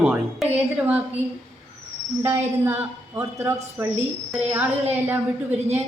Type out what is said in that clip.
കേന്ദ്രമാക്കി ഉണ്ടായിരുന്ന ഓർത്തഡോക്സ് പള്ളി ആളുകളെയെല്ലാം വിട്ടുപിരിഞ്ഞ്.